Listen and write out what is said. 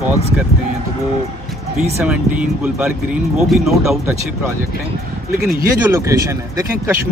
Calls करते हैं तो वो B17 Gulberg green, वो भी नो डाउट अच्छे प्रोजेक्ट हैं, लेकिन ये जो लोकेशन है देखें, कश्मीर।